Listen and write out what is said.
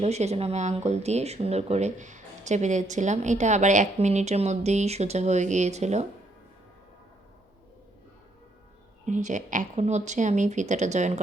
সেজন্য আমি আঙ্গুল দিয়ে সুন্দর করে চেপে দিচ্ছিলাম। এটা আবার 1 মিনিটের মধ্যেই সোজা হয়ে গিয়েছিল। এই যে এখন হচ্ছে আমি ফিতাটা জয়েন।